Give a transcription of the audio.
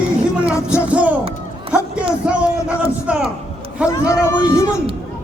힘을 합쳐서 함께 싸워 나갑시다. 한 사람의 힘은